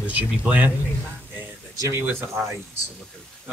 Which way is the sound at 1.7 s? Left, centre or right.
Right.